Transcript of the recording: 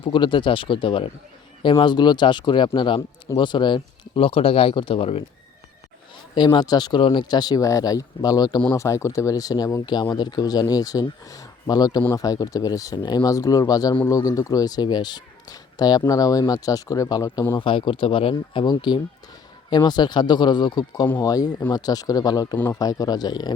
পুকুরেতে চাষ করতে পারেন। এই মাছগুলো চাষ করে আপনারা বছরে লক্ষ টাকা আয় করতে পারবেন। এই মাছ চাষ করে অনেক চাষি ভাইয়েরাই ভালো একটা মুনাফা আয় করতে পেরেছেন এবং কি আমাদেরকেও জানিয়েছেন ভালো একটা মুনাফা আয় করতে পেরেছেন। এই মাছগুলোর বাজার মূল্যও কিন্তু রয়েছে বেশ, তাই আপনারাও এই মাছ চাষ করে ভালো একটা মুনাফা আয় করতে পারেন এবং কি এই মাছের খাদ্য খরচও খুব কম হয়। এই মাছ চাষ করে ভালো একটা মুনাফা আয় করা যায়।